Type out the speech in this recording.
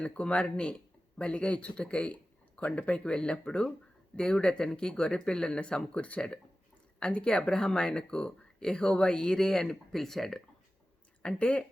కుమారుని బలిగా ఇచ్చుటకై కొండపైకి వెళ్ళినప్పుడు దేవుడు అతనికి గొర్రె పిల్లలను సమకూర్చాడు. అందుకే అబ్రహాం ఆయనకు యెహోవా ఈరే అని పిలిచాడు. అంటే